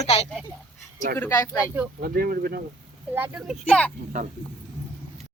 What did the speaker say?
చిక్కుడుకాయ ఫ్రై. లడ్డు ఏమిటి పెట్టినావు? లడ్డు. చాలు.